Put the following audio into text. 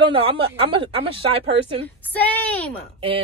Don't know. I'm a shy person. Same.